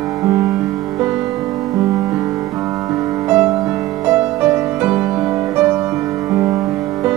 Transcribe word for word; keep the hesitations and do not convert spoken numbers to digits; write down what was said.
(no speech)